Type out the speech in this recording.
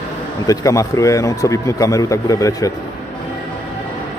On teďka machruje, jenom co vypnu kameru, tak bude brečet.